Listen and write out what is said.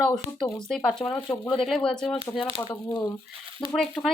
ওষুধ তো বুঝতেই পারছো, মানে আমার চোখগুলো দেখলেই বোঝা যাচ্ছে আমার চোখে যেন কত ঘুম। দুপুরে একটুখানি।